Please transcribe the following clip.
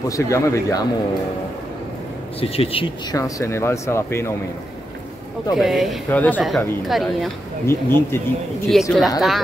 Proseguiamo e vediamo se c'è ciccia, se ne valsa la pena o meno. Ok, vabbè, per adesso vabbè, carina. Carina. Dai. Niente di eccezionale.